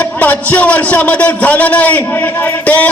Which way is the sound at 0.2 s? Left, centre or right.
Centre.